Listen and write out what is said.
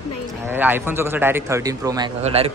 नाही. आयफोनचं कसं direct 13 pro max असं डायरेक्ट.